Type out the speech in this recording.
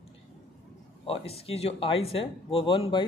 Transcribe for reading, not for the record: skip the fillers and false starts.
और इसकी जो आइज़ है वो 1 बाई